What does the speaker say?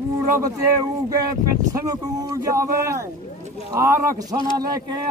पूरब ते उगे पश्चिम को जावे, आरक्षण लेके।